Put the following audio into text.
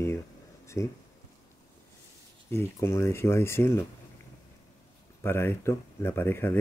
¿Sí? Y como les iba diciendo, para esto la pareja